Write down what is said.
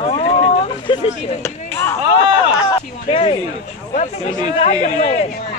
Position. Oh! Barry, what position you got to play?